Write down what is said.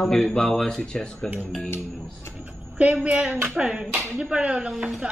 Hindi, bawal si Cheska ng beans. Kaya pa rin. Hindi pareho lang yun sa